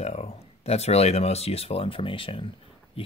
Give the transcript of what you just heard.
So that's really the most useful information. You